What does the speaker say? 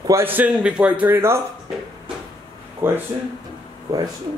Question before I turn it off? Question? Question?